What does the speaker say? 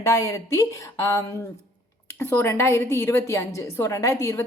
2025. So 2025.